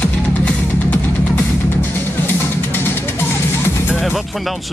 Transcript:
En wat voor dansen?